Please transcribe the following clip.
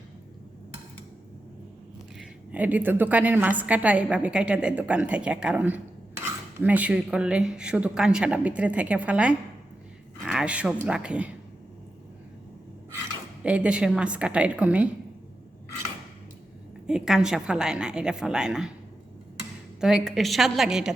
এটি তো দোকানের মাছ কাটা, এইভাবে কাইটা দেয় দোকান থেকে, কারণ মেশুই করলে শুধু কাঁসাটা ভিতরে থেকে ফেলায় আর সব রাখে। এই দেশের মাছ কাটা এরকমই, এই কাঁসা ফালায় না, এটা ফালায় না। তো স্বাদ লাগে এটা।